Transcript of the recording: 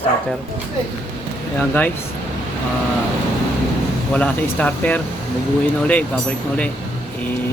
Starter. Ayan guys. Wala sa starter. Bubuhin na uli. Babalik na uli.